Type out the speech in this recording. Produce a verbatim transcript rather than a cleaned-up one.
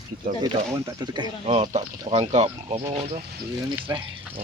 Kita Kita tak orang tak tertekan. Ha, tak terperangkap apa orang tu. Dia ni stres.